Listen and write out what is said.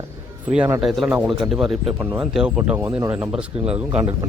ஃப்ரீயான டயத்தில் நான் உங்களுக்கு கண்டிப்பாக ரிப்ளை பண்ணுவேன். தேவைப்பட்டவங்க வந்து என்னோடய நம்பர் ஸ்க்ரீனில் இருக்கும், கான்டாக்ட் பண்ணி.